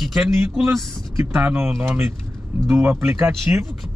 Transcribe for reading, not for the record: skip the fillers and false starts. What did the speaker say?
Que é Nicolas, que tá no nome do aplicativo, que